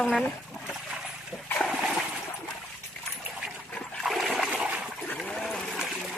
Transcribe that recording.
ตรงนั้น